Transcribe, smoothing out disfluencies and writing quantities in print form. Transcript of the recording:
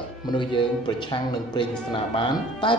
មនុស្សយើងប្រឆាំងនឹងព្រេងវាសនាបានតែ។